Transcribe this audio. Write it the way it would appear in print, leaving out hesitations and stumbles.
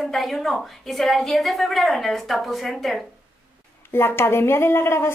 61 y será el 10 de febrero en el Staples Center. La Academia de la Grabación.